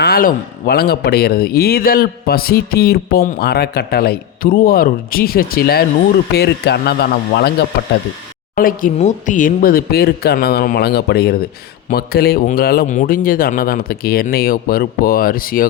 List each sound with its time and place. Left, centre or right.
0.0 s speech: left
8.5 s speech: left